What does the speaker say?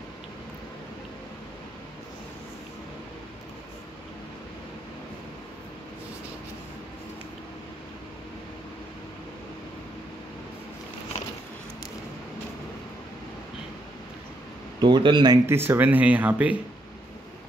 Total 97 है यहाँ पे।